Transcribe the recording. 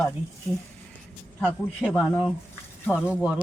দিচ্ছি। ঠাকুর সেবা নাও সরবর।